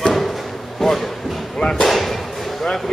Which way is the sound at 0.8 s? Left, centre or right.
Centre.